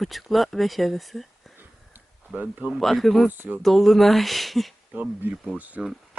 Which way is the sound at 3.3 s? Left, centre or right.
Right.